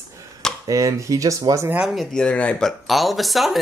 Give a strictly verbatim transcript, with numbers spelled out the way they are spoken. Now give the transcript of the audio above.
And he just wasn't having it the other night, but all of a sudden,